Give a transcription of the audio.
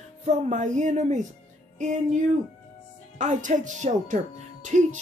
from my enemies. In you I take shelter. Teach